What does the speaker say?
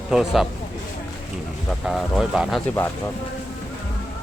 โทรศัพท์ ราคา100 บาท50 บาทครับ